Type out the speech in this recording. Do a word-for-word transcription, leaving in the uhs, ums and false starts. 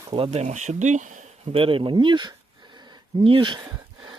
Кладемо сюди, беремо ніж, ніж.